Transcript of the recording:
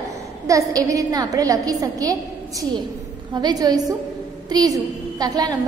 10, એવી રીતના આપણે લખી શકીએ છીએ. હવે જોઈશું ત્રીજું દાખલા નંબર.